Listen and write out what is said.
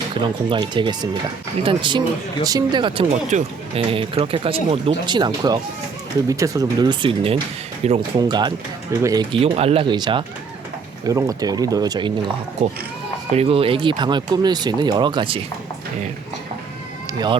그런 공간이 되겠습니다. 일단 침대 같은 것도 그렇게까지 뭐 높진 않고요. 그리고 밑에서 좀 놀 수 있는 이런 공간, 그리고 애기용 안락의자 이런 것들이 놓여져 있는 것 같고, 그리고 애기 방을 꾸밀 수 있는 여러 가지.